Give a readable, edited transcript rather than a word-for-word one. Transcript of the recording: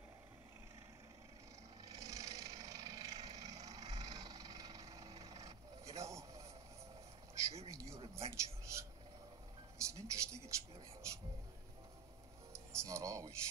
You know, sharing your adventures is an interesting experience. It's not always.